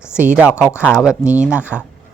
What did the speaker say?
สีดอกขาวๆแบบนี้นะคะ